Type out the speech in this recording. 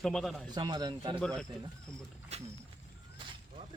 समाधान आहे. 100%. समाधानकारक वाटतंय ना? 100%. हम्म.